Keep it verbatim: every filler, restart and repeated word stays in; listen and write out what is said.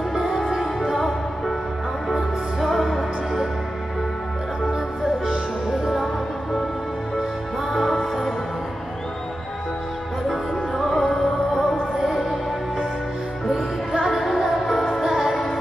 Every thought I'm in so deep, but I never show it on my face. But we know this, we got enough of that.